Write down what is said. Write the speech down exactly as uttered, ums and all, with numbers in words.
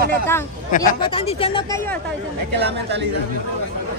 Y después están diciendo que yo estaba diciendo. Es que la mentalidad.